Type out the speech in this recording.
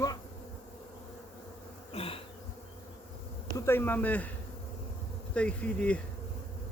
Tutaj mamy w tej chwili